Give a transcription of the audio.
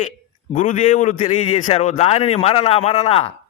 గురుదేవులు తెలియజేశారో దానిని మరలా మరలా.